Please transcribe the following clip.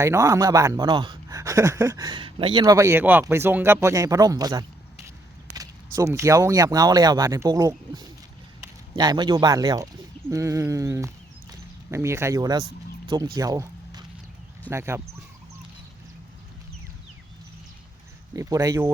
เนาะเมือบ้านบ่เนาะ ได้ยินว่าพระเอกออกไปส่งกับพ่อใหญ่พนมว่าซั่น ซุ้มเขียวเงียบเหงาแล้วบาดนี้ปุ๊กลุก ย้ายมาอยู่บ้านแล้ว ไม่มีใครอยู่แล้ว ซุ้มเขียวนะครับ มีผู้ใดอยู่